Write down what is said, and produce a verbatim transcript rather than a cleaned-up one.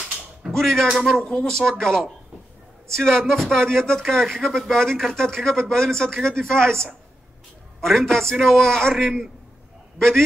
Gurigaaga maruu kuugu soo galo, sidaad naftaada iyo dadkaaga kaga badbaadin kartaad kaga badbaadinaysaad kaga difaacaysa. Arrintaasina waa arrin badi.